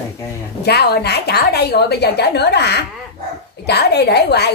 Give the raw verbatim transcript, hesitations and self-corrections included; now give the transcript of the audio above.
Sao rồi nãy chở đây rồi bây giờ chở nữa đó hả? Chở đây để hoài.